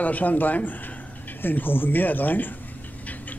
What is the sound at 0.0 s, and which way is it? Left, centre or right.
Speech, left.